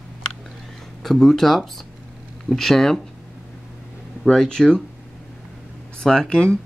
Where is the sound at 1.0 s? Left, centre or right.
Centre.